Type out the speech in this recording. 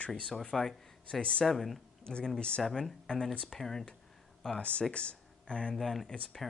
Tree. So if I say 7, it's going to be 7, and then its parent 6, and then its parent.